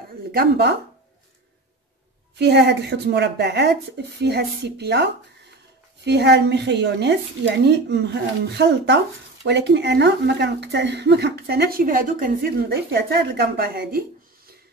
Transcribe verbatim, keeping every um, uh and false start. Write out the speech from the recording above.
الگامبا، فيها هاد الحوت مربعات، فيها السيبيا، فيها ال mejillones، يعني مخلطه. ولكن أنا ما كنقتنع ما كنقتنعش بهادو، كنزيد نضيف فيها حتى هاد الگامبا هادي.